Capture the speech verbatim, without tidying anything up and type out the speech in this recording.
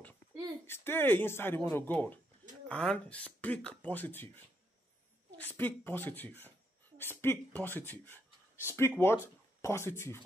Stay inside the word of God and speak positive. Speak positive. Speak positive. Speak what? Positive.